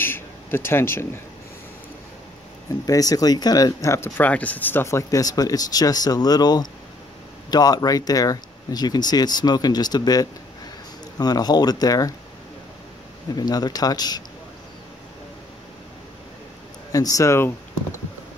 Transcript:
The tension. And basically, you kind of have to practice at stuff like this, but it's just a little dot right there. As you can see, it's smoking just a bit. I'm going to hold it there. Maybe another touch. And so